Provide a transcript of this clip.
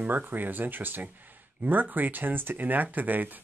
Mercury is interesting. Mercury tends to inactivate.